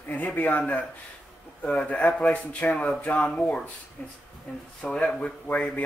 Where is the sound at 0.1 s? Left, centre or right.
Centre.